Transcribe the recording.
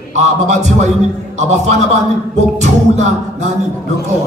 Ababathiwa yini? Abafana bani bokuthula nani noxolo.